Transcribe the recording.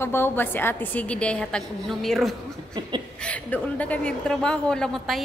Kabaw ba si ate, sige di ay hatag og numero. Duol na kami og trabaho, lamatay.